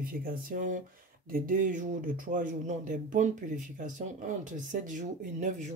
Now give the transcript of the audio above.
Purifications de 2 jours, de 3 jours, non, des bonnes purifications entre 7 jours et 9 jours.